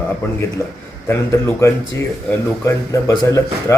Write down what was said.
आपण घेतला. त्यानंतर लोकांना बसायला त्रास.